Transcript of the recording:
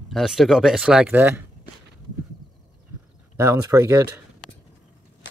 Still got a bit of slag there. That one's pretty good.